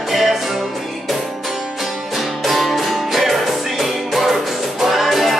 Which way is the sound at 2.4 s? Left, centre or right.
Centre.